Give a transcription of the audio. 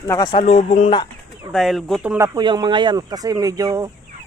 Nakasalubong na dahil gutom na po yung mga yan kasi medyo.